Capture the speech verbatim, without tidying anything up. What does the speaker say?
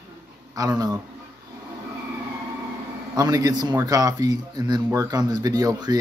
I don't know. I'm gonna get some more coffee and then work on this video create.